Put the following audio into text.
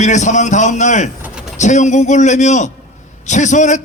고인의 사망 다음 날 채용 공고를 내며 최소한의.